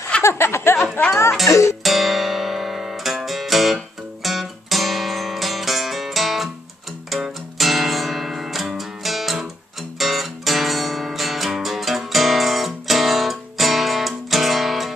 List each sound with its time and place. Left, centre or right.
0.2 s snicker: left
1.5 s speech: left
1.8 s music: centre
7.5 s music: centre